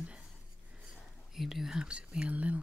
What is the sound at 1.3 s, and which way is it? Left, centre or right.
Speech, centre.